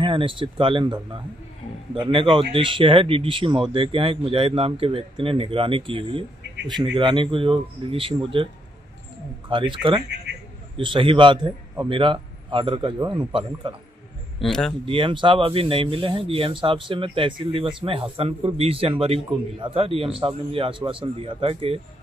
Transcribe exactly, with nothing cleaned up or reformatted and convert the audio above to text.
अनिश्चितकालीन धरना है। धरने का उद्देश्य है, डीडीसी महोदय के यहाँ एक मुजाहिद नाम के व्यक्ति ने निगरानी की हुई है, उस निगरानी को जो डीडीसी महोदय खारिज करें, जो सही बात है, और मेरा आर्डर का जो है अनुपालन करें। डीएम साहब अभी नहीं मिले हैं। डीएम साहब से मैं तहसील दिवस में हसनपुर बीस जनवरी को मिला था। डीएम साहब ने मुझे आश्वासन दिया था कि।